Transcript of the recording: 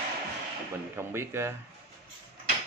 Mình không biết.